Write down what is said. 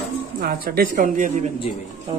আচ্ছা, ডিসকাউন্ট দিয়ে দিবেন। জি ভাই।